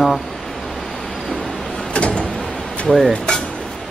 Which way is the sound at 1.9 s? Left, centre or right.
Left.